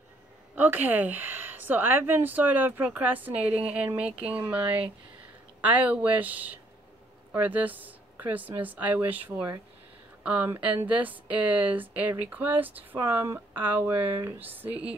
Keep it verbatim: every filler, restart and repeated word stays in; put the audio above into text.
Okay, so I've been sort of procrastinating in making my I wish, or this Christmas I wish for. Um, and this is a request from our C E.